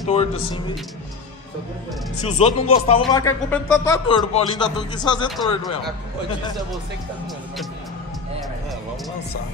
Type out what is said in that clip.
Torto assim, velho. Se os outros não gostavam, vai que a culpa é do tatuador. Do Paulinho Tatu quis fazer torto mesmo. A culpa disso é você que tá comendo, Marquinhos. É, vamos lançar.